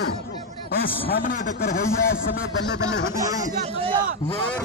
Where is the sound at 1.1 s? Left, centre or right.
Left.